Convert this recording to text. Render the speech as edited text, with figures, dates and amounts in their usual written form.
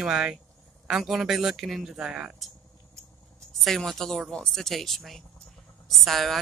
Anyway, I'm going to be looking into that, seeing what the Lord wants to teach me. So I